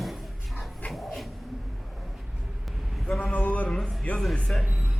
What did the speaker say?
Yıkanan halılarınız yazın ise.